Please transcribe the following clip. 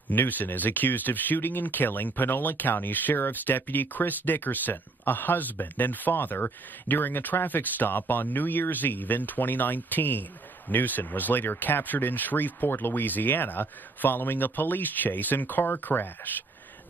Newson is accused of shooting and killing Panola County Sheriff's Deputy Chris Dickerson, a husband and father, during a traffic stop on New Year's Eve in 2019. Newson was later captured in Shreveport, Louisiana, following a police chase and car crash.